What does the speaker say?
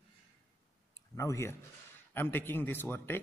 Now here I am taking this vertex.